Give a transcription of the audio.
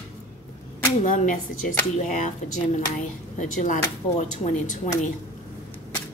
What love messages do you have for Gemini for July the 4th, 2020?